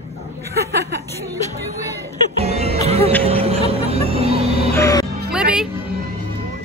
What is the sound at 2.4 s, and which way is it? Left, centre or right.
Music, centre.